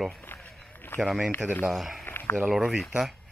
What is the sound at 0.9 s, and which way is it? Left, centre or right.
Speech, left.